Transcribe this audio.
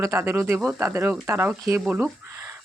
তাদেরও দেবো, তারাও খেয়ে বলুক।